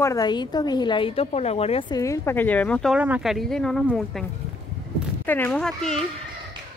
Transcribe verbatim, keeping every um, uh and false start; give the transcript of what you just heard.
Guardaditos, vigiladitos por la Guardia Civil para que llevemos toda la mascarilla y no nos multen. Tenemos aquí.